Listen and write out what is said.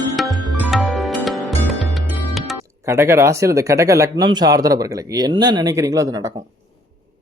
கடக ராசி அல்லது கடக லக்னம் சார்ந்தவர்களுக்கு என்ன நினைக்கிறீங்களோ அது நடக்கும்.